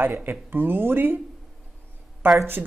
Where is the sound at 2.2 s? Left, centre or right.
Right.